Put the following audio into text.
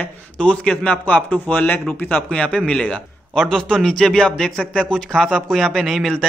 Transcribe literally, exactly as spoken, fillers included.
तो उस केस में आपको up to four lakh rupees आपको यहाँ पे मिलेगा। और दोस्तों नीचे भी आप देख सकते हैं कुछ खास आपको यहाँ पे नहीं मिलता है।